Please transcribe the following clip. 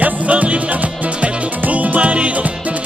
Solita, ve con tu marido.